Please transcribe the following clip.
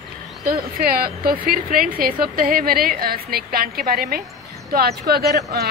तो फिर फ्रेंड्स ये सब तो है मेरे स्नेक प्लांट के बारे में। तो आज को अगर